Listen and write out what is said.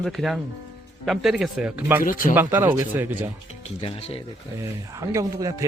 그냥 뺨 때리겠어요. 금방 그렇죠. 금방 따라오겠어요, 그죠? 네, 긴장하셔야 될 것 같아요. 예, 환경도 그냥.